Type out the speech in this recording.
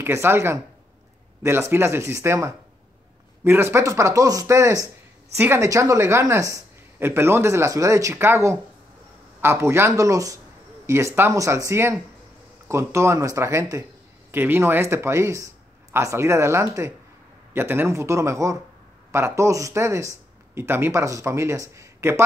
Que salgan de las filas del sistema. Mis respetos para todos ustedes. Sigan echándole ganas. El Pelón desde la ciudad de Chicago, apoyándolos, y estamos al 100 con toda nuestra gente que vino a este país a salir adelante y a tener un futuro mejor para todos ustedes y también para sus familias. Que